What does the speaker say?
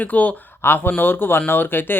మీకు half an అవర్కు 1 అవర్కి అయితే.